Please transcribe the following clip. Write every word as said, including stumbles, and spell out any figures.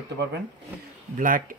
করতে পারবেন। ব্ল্যাক।